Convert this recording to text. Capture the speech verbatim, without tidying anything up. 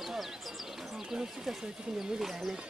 この人はそういう時には無理だね。